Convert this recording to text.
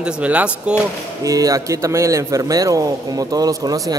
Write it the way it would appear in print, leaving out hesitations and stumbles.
Velasco, y aquí también el enfermero, como todos los conocen.